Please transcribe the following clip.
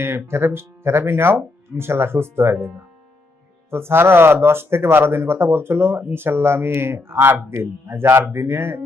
Therapy therapy নাও, ইনশাল্লাহ সুস্থ হয়ে যাবে। তো স্যার 10 থেকে 12 দিন কথা বলছিল, ইনশাল্লাহ আমি 8 দিন, আজ 8 দিনে।